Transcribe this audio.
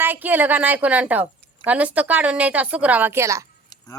काय केलं का नाही कोणा ठाव का नुसतं काढून न्यायचा सुकरावा केला.